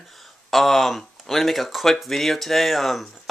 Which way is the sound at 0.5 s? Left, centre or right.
Centre.